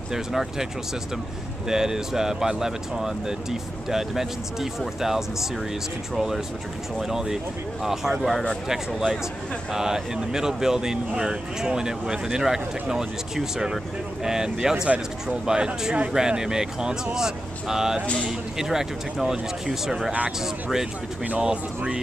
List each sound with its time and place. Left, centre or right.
0.1 s speech: centre
1.7 s speech: centre
21.4 s speech: centre